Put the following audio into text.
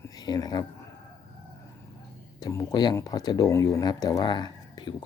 นี่นะครับ จมูกก็ยังพอจะโด่งอยู่นะครับ แต่ว่าผิว